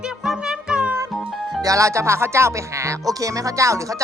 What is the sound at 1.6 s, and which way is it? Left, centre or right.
Speech, right.